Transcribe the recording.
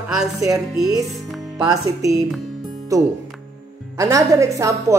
Answer is positive 2. Another example.